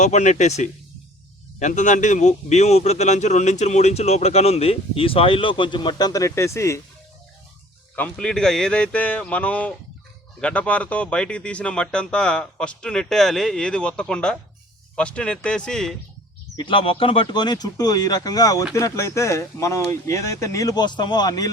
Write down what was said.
లోపల నెట్టేసి ఎంత ఉందంటే ఇది బియ్యం ఊపిరితిత్తుల నుంచి 2 ఇంచులు 3 ఇంచులు లోపల కానీ ఉంది. ఈ సాయిల్లో కొంచెం మట్టి అంతా నెట్టేసి కంప్లీట్గా ఏదైతే మనం గడ్డపారతో బయటికి తీసిన మట్టి అంతా ఫస్ట్ నెట్టేయాలి, ఏది ఒత్తకుండా. ఫస్ట్ నెట్టేసి ఇట్లా మొక్కను పట్టుకొని చుట్టూ ఈ రకంగా ఒత్తినట్లయితే మనం ఏదైతే నీళ్లు పోస్తామో ఆ నీళ్ళు.